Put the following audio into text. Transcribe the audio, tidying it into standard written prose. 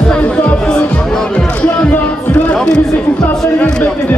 Sayın Suat Kılıç şu anda üniversitemizdeki statları gezmektedir.